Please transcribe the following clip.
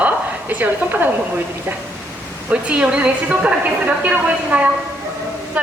레시 우리 손바닥 한번 보여드리자. 옳지, 우리 레시 손가락 개수 몇 개로 보이시나요? 자,